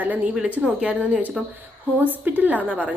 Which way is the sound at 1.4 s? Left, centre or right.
Centre.